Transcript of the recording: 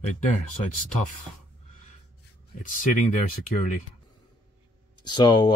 Right there, so it's tough. It's sitting there securely. So